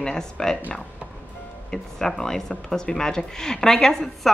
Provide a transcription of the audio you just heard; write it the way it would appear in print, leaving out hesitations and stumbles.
But no, it's definitely supposed to be magic. And I guess it's